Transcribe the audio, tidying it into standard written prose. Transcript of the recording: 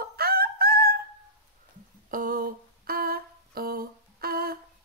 Ah, ah. O, A, O, A.